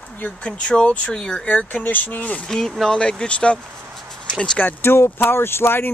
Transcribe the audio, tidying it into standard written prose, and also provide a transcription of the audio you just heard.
Your controls for your air conditioning and heat and all that good stuff. It's got dual power sliding.